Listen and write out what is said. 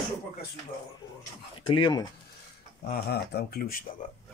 Что пока сюда ложим? Клеммы. Ага, там ключ надо.